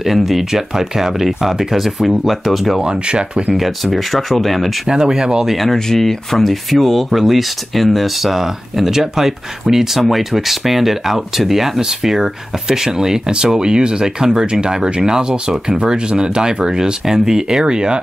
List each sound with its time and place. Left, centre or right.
0.0 s speech: centre
2.8 s speech: right
3.5 s speech: centre
4.8 s speech: right
5.9 s speech: centre
6.3 s speech: centre
14.4 s speech: right